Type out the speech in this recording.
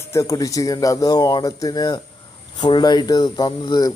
കുടിശ്ശികയുണ്ട്. അത് ഓണത്തിന് ഫുള്ളായിട്ട് തന്നു.